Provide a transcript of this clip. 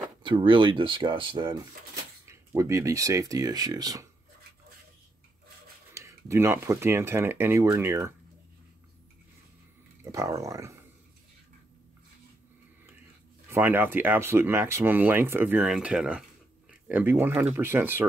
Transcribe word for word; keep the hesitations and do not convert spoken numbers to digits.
to really discuss then would be the safety issues. Do not put the antenna anywhere near a power line. Find out the absolute maximum length of your antenna and be one hundred percent certain.